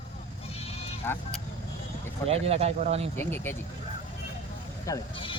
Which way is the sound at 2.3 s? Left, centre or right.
Right.